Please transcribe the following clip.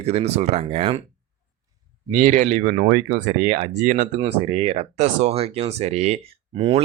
இருக்குதுன்னு சொல்கிறாங்க. நீரிழிவு நோய்க்கும் சரி, அஜீரணத்துக்கும் சரி, இரத்த சோகைக்கும் சரி, மூளை.